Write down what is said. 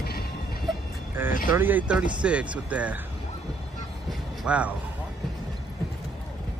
And 38-36 with that. Wow.